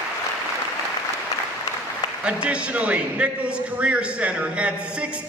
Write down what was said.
Additionally, Nichols Career Center had 6